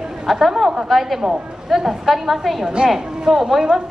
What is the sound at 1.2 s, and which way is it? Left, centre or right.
Speech, right.